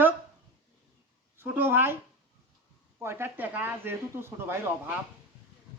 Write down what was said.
ছোট ভাই কয়টা টাকা, যেহেতু তোর ছোট ভাইয়ের অভাব।